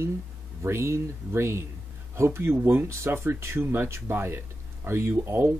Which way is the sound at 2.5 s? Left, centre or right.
Right.